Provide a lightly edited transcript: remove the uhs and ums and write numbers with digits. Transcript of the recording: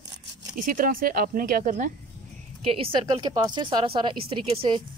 इसी तरह से आपने क्या करना है कि इस सर्कल के पास से सारा सारा इस तरीके से।